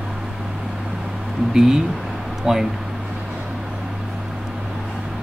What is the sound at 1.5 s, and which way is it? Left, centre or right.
Speech, centre.